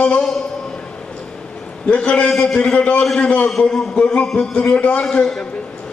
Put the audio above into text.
ఎక్కడైతే తిరగడానికి నా గొర్రెలు తిరగడానికి.